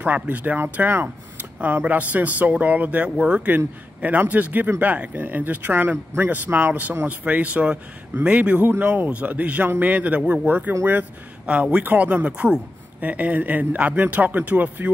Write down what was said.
Properties downtown. But I've since sold all of that work, and I'm just giving back and just trying to bring a smile to someone's face. Or maybe, who knows, these young men that we're working with, we call them the crew. And I've been talking to a few.